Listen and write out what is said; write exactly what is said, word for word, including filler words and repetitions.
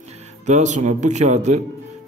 Daha sonra bu kağıdı